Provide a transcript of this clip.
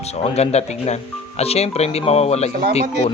So ang ganda tignan. At syempre hindi mawawala yung tipo.